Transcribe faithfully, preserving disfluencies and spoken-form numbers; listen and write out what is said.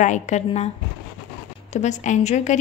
Try करना। तो बस एंजॉय करिए।